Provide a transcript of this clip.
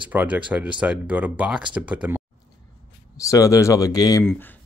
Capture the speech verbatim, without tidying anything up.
Project, so I decided to build a box to put them on. So there's all the game.